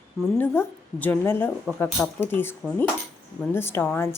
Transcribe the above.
ముందుగా జొన్నలు ఒక కప్పు తీసుకొని ముందు స్టవ్ ఆన్.